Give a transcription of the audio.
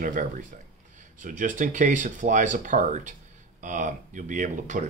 Of everything. So just in case it flies apart, you'll be able to put it.